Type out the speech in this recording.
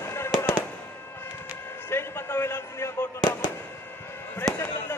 అందరూ కూడా స్టేజ్ పక్క వెళ్ళాల్సిందిగా కోరుతున్నాము. ప్రేక్షకులందరూ.